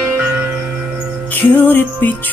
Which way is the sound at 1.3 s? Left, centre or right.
Left.